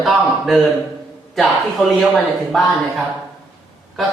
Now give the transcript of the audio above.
ต้องเดินจากที่เขาเลี้ยวมาเนี่ยถึงบ้านเนี่ยครับ ก็